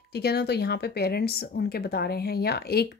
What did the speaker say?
ठीक है ना। तो यहाँ पे पेरेंट्स उनके बता रहे हैं या एक।